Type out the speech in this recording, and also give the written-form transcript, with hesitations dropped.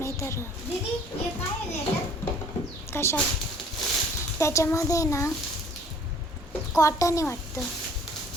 नाही तर. दीदी, हे काय आहे याच्यात? कशात? त्याच्यामध्ये ना कॉटन आहे वाटतं.